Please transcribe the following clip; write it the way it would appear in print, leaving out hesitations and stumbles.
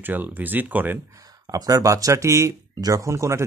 visit করেন, আপনার বাচ্চাটি যখন কোনো একটা